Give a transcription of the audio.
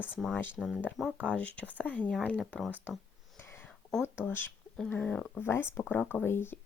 Смачно, не дарма кажуть, що все геніальне просто. Отож, весь покроковий.